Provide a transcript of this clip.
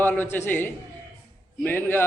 వాళ్ళు వచ్చేసి మెయిన్గా.